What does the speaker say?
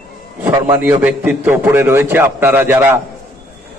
সম্মানীয় ব্যক্তিত্ব ওপরে রয়েছে, আপনারা যারা।